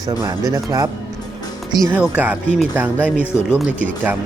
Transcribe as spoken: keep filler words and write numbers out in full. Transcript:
สมานด้วยนะครับ ที่ให้โอกาสพี่มีตังได้มีส่วนร่วมในกิจกรรม